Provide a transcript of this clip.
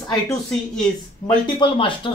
I2C is multiple master.